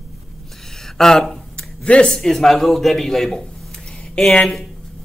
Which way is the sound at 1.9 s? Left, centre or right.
Centre.